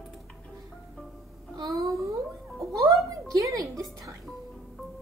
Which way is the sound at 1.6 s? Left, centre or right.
Right.